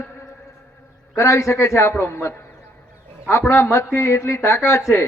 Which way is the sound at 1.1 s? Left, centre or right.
Left.